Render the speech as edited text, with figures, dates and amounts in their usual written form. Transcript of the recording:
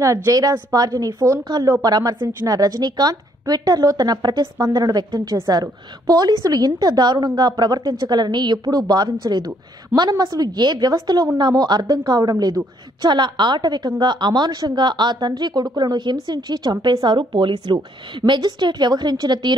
జయరాజ్ భార్యని ఫోన్ కాల్లో పరామర్శించిన రజనీకాంత్ ట్విట్టర్లో తన ప్రతిస్పందనను వ్యక్తం చేశారు. పోలీసులు ఇంత దారుణంగా ప్రవర్తించగలరని ఎప్పుడూ భావించలేదు. మనం అసలు ఏ వ్యవస్థలో ఉన్నామో అర్థం కావడం లేదు. చాలా ఆటవికంగా, అమానుషంగా ఆ తండ్రి కొడుకులను హింసించి చంపేశారు పోలీసులు. మెజిస్ట్రేట్ వ్యవహరించిన తీరు.